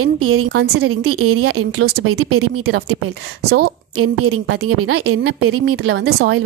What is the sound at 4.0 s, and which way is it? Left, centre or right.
A woman's voice, right.